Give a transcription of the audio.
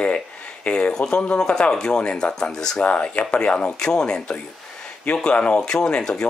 ほとんどの方は行年だったんですが、やっぱり享年という、よく享年と行